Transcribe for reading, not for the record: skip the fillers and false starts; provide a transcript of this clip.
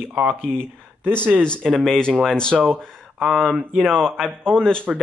Aukey. This is an amazing lens. So, you know, I've owned this for